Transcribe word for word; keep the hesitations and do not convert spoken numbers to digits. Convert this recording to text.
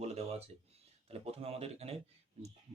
বলে দেওয়া আছে। তাহলে প্রথমে আমাদের এখানে।